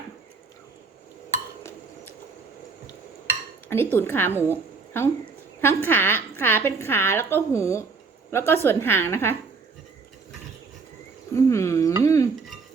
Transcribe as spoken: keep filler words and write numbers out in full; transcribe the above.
อันนี้ตุ๋นขาหมู ทั้งทั้งขาขาเป็นขาแล้วก็หู แล้วก็ส่วนหางนะคะ อือหือ